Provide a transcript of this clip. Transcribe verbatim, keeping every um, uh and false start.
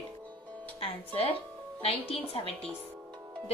Answer nineteen seventies.